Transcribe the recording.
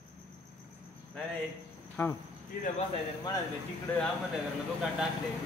नाही. हां. तिथे बसायचं आणि म्हणायचं तिकडे अहमदनगरला दुकान टाकले.